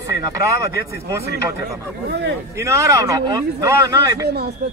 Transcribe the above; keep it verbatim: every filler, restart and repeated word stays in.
Na prava djece s posebnim potrebama. I naravno, dva naj...